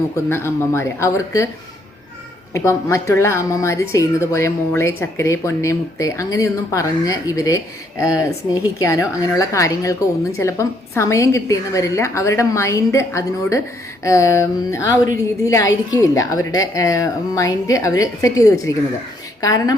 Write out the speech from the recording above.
നോക്കുന്ന അമ്മമാർ, അവർക്ക് ഇപ്പം മറ്റുള്ള അമ്മമാർ ചെയ്യുന്നത് പോലെ മോളെ, ചക്കരെ, പൊന്നെ, മുത്തേ അങ്ങനെയൊന്നും പറഞ്ഞ് ഇവരെ സ്നേഹിക്കാനോ അങ്ങനെയുള്ള കാര്യങ്ങൾക്കോ ഒന്നും ചിലപ്പം സമയം കിട്ടിയെന്ന് വരില്ല. അവരുടെ മൈൻഡ് അതിനോട് ആ ഒരു രീതിയിലായിരിക്കുകയില്ല അവരുടെ മൈൻഡ് അവർ സെറ്റ് ചെയ്ത് വെച്ചിരിക്കുന്നത്. കാരണം.